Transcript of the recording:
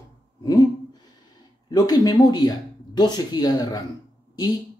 Lo que es memoria, 12 GB de RAM y